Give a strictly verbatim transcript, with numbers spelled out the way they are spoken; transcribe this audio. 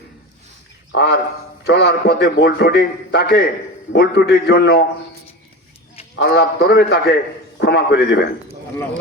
আর চলার পথে ভুল ত্রুটি, তাকে ভুল ত্রুটির জন্য আল্লাহর তরফে তাকে ক্ষমা করে দিবেন।